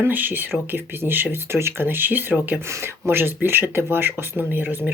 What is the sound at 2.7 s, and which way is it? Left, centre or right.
Speech, right.